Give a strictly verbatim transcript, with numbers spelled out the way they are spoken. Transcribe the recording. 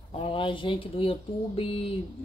Olá, gente do YouTube.